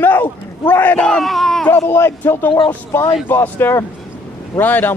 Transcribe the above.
No! Rhyanon! Double leg tilt-a-whirl spine buster. Rhyanon